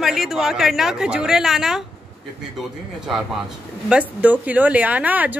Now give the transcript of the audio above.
हमारे लिए दुआ करना, खजूरें लाना। कितनी, 2-3 या 4-5? बस 2 किलो ले आना आज।